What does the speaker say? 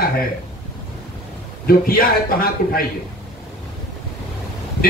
है? जो किया है तो हाथ उठाइए।